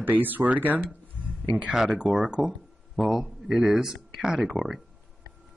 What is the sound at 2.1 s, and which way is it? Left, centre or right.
Speech, centre.